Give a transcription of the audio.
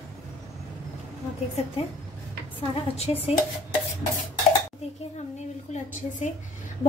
आप देख सकते हैं सारा अच्छे से, देखिए हमने बिल्कुल अच्छे से।